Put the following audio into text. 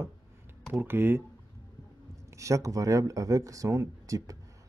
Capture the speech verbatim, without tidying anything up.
Pour créer chaque variable avec son type.